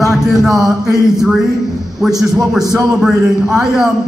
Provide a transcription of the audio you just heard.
Back in '83, which is what we're celebrating. I